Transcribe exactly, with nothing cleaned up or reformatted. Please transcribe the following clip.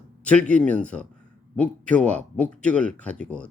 즐기면서 목표와 목적을 가지고.